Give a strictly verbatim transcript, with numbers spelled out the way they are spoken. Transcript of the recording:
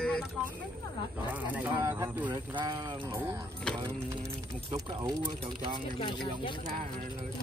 Đó, khách du lịch người ta ngủ một chút cái ụ tròn tròn vòng vòng xa xa.